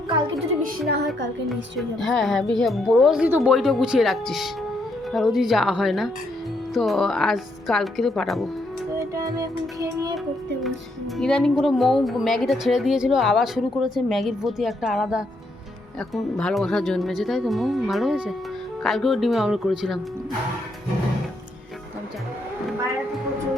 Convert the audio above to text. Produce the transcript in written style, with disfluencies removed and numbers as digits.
কালকে যদি বৃষ্টি না হয় কালকে নিশ্চয়ই যাবো। হ্যাঁ, রোজই তো বইটা গুছিয়ে রাখছিস, আর রোজই যাওয়া হয় না, তো আজ কালকে পাঠাবো। তো এটা আমি এখন খেয়ে নিয়ে পড়তে বসবো। ইদানিং করে মৌ ম্যাগিটা ছেড়ে দিয়েছিল, আবার শুরু করেছে। ম্যাগির প্রতি একটা আলাদা এখন ভালোবাসা জন্মেছে, তাই তো মৌ? ভালো হয়েছে। কালকেও ডিমে অমলেট করেছিলাম। আমি বাইরে তো প্রচুর।